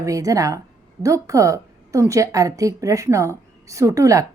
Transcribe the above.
वेदना, दुःख, तुमचे आर्थिक प्रश्न सुटू लागतील.